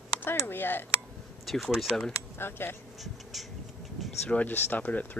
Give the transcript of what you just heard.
What time are we at? 2:47. Okay. So do I just stop it at 3?